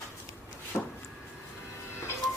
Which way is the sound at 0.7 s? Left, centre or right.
Left.